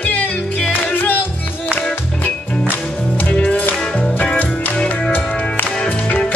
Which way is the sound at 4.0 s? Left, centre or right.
Centre.